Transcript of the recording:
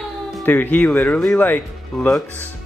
Dude, he literally looks